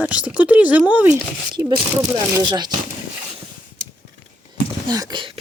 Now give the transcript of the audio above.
Бачите, котрі зимові, ті без проблем лежать. Так.